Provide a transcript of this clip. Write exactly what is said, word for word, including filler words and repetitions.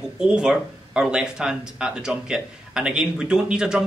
Over our left hand at the drum kit. And again, we don't need a drum